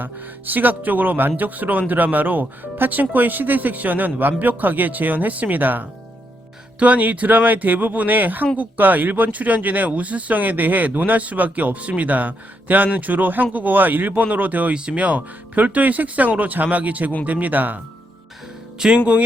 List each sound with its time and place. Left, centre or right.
0.0 s speech: right
14.7 s speech: right
18.8 s speech: right